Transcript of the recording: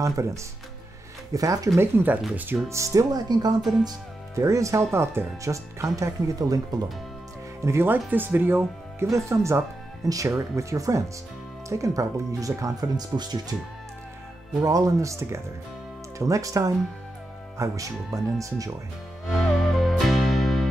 Confidence. If after making that list you're still lacking confidence, there is help out there. Just contact me at the link below. And if you like this video, give it a thumbs up and share it with your friends. They can probably use a confidence booster too. We're all in this together. Till next time, I wish you abundance and joy.